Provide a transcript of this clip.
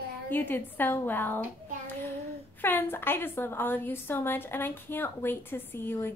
You did so well. Friends, I just love all of you so much, and I can't wait to see you again.